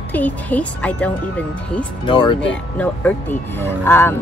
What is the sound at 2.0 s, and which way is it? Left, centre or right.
Speech, centre.